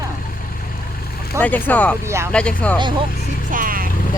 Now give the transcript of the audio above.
ได้จักสอบ ได้จักสอบ ได้ 63